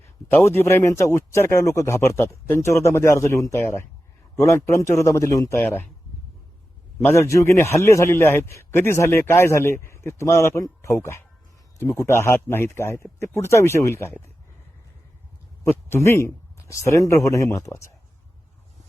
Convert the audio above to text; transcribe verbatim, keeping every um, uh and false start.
दाऊद इब्राहिम यांचा उच्चार करायला लोक घाबरतात, त्यांच्या विरोधामध्ये अर्ज लिहून तयार आहे. डोनाल्ड ट्रम्पच्या विरोधामध्ये लिहून तयार आहे. माझ्यावर जीवघेणे हल्ले झालेले आहेत. कधी झाले, काय झाले ते तुम्हाला पण ठाऊक आहे. तुम्ही कुठं आहात, नाहीत, काय ते ते पुढचा विषय होईल काय ते. पण तुम्ही सरेंडर होणं हे महत्वाचं आहे.